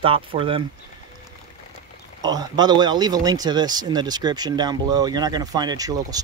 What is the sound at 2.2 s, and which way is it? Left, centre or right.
Speech, centre.